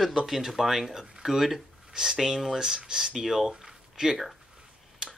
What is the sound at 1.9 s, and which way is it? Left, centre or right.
Speech, right.